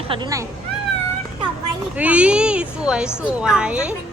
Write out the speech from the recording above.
ขอดูหน่อย ต่อไปอีก เฮ้ยสวยสวย